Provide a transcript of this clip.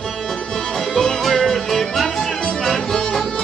I'm going where the climate suits my clothes.